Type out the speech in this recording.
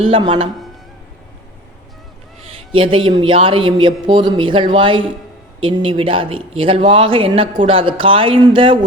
மனம். எதையும் யாரையும் எப்போதும் இகழ்வாய் எண்ணி விடாதே. இகழ்வாக எண்ணக்கூடாது. காய்ந்த